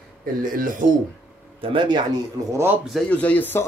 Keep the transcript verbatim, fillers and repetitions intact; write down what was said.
اللحوم، تمام؟ يعني الغراب زيه زي الصقر.